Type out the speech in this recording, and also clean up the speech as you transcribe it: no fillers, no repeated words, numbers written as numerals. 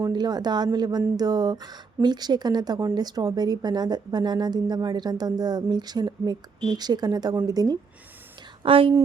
ತೊಗೊಂಡಿಲ್ಲ. ಅದಾದಮೇಲೆ ಒಂದು ಮಿಲ್ಕ್ ಶೇಕನ್ನು ತಗೊಂಡೆ. ಸ್ಟ್ರಾಬೆರಿ ಬನಾನಾದಿಂದ ಮಾಡಿರೋಂಥ ಒಂದು ಮಿಲ್ಕ್ ಶೇಕನ್ನು ತಗೊಂಡಿದ್ದೀನಿ. ಇನ್ನು.